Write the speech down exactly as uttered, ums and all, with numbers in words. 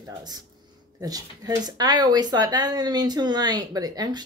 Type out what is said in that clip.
Does. Because I always thought that's gonna be too light, but it actually.